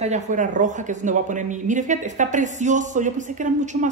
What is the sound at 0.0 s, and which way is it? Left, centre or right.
Speech, right.